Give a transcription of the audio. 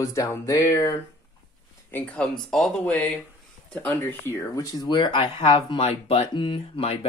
Goes down there and comes all the way to under here, which is where I have my button, my